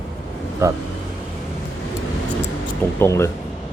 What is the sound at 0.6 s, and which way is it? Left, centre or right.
Speech, centre.